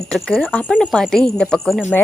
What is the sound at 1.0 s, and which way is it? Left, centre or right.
Speech, centre.